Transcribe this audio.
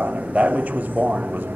That which was born was